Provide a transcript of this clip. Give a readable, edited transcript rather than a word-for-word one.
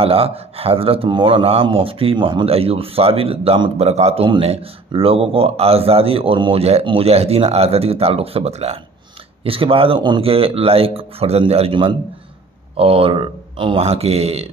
आला हज़रत मौलाना मुफ्ती मोहम्मद अयूब साबिर दामत बरकातुहुम ने लोगों को आज़ादी और मुजाहिदीन आज़ादी के ताल्लुक़ से बतलाया। इसके बाद उनके लायक फ़र्ज़ंद अर्जुमंद और वहाँ के।